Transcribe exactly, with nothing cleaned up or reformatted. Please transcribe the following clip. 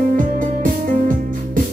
(no speech)